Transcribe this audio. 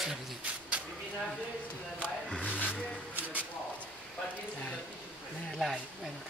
We've been up there in the light here in the fall, but this is the fishing. Lai,